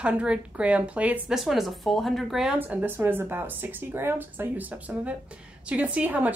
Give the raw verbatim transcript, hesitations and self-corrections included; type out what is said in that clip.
hundred gram plates. This one is a full hundred grams, and this one is about sixty grams because I used up some of it. So you can see how much